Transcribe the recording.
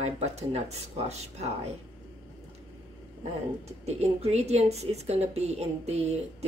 My butternut squash pie. And the ingredients is going to be in the